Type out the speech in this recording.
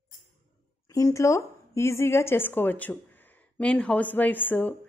ఇంట్లో ఈజీగా చేసుకోవచ్చు. Main house wives.